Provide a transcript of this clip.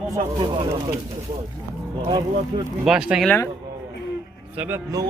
Boshdan keladimi? Sabab.